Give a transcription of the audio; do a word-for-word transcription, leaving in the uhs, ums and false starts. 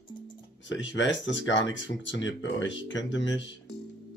Also ich weiß, dass gar nichts funktioniert bei euch. Könnt ihr mich...